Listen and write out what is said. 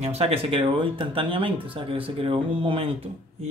O sea, que se creó instantáneamente, o sea, que se creó en un momento.